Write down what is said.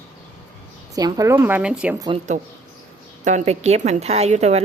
เสียงพัดลมว่าแม่นเสียงฝนตก ตอนไปเก็บหั้นถ่ายอยู่แต่ว่า